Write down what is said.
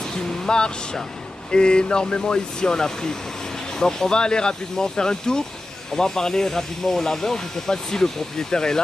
Qui marche énormément ici en Afrique. Donc on va aller rapidement faire un tour. On va parler rapidement au laveur. Je ne sais pas si le propriétaire est là.